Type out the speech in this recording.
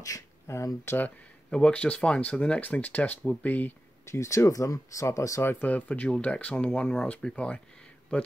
And it works just fine. So the next thing to test would be to use two of them side by side for dual decks on the one Raspberry Pi. But